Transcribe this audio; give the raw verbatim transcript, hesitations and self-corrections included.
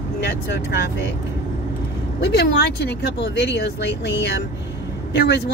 Nutso traffic. We've been watching a couple of videos lately. Um, there was one.